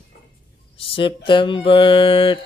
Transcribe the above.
September.